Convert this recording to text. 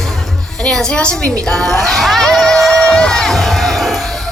안녕하세요, 신비입니다.